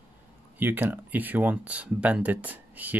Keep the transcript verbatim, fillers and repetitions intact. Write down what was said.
You can, if you want, bend it here.